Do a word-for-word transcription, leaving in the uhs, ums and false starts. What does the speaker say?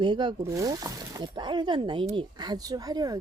외곽으로 네, 빨간 라인이 아주 화려하게.